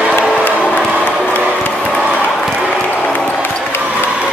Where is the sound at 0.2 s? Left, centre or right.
Right.